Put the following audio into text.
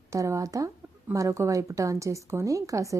తర్వాత మరొక వైపు టర్న్ చేసుకొని కాసేపు.